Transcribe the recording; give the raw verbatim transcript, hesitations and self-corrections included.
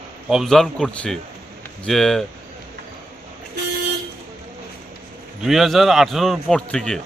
Observe করছি যে দুই হাজার আঠেরোর পর থেকে।